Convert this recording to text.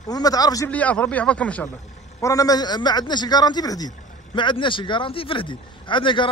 وما تعرف جيب لي يعرف، ربي يحفظكم ان شاء الله. ورانا ما عندناش ال garantie في الحديد، ما عندناش ال garantie في الحديد، عندنا.